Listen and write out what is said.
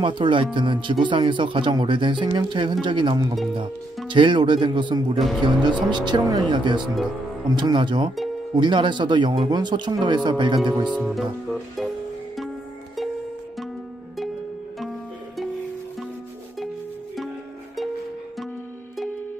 스트로마톨라이트는 지구상에서 가장 오래된 생명체의 흔적이 남은 겁니다. 제일 오래된 것은 무려 기원전 37억 년이나 되었습니다. 엄청나죠? 우리나라에서도 영월군 소청도에서 발견되고 있습니다.